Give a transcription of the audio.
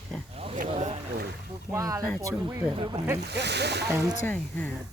ค่ะ ยายพาชมเปลือกหอย ตามชายหาด